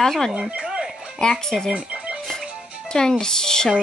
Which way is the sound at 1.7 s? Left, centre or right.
Right.